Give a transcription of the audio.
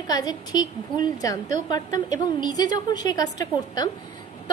কাজের ঠিক ভুল জানতেও পারতাম এবং নিজে যখন সেই কাজটা করতাম।